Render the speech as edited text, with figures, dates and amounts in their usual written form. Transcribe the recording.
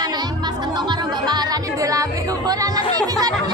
Anake Mas Kentung karo Mbak Maharani duwe lambe ora ngerti.